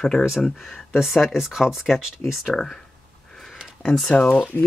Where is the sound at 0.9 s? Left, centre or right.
Centre.